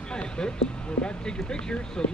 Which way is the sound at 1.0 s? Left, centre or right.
Left.